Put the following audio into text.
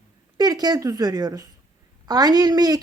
Bir kez düz örüyoruz. Aynı ilmeği.